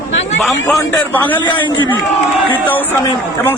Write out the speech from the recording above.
বামফ্রন্টের বাঙালি আইনজীবী ফিরদাউস শামীম এবং।